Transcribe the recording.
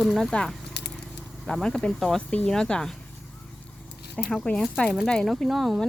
เนาะจ้ะ แล้วมันก็เป็นตอซีเนาะจ้ะ แต่เราก็ยังใส่มันได้เนาะพี่น้องมัน